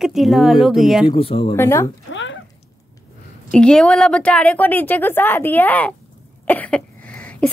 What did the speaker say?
कितनी लाल हो गई है। नीचे घुसा हुआ है ना? ये वाला बेचारे को नीचे घुसा दिया है।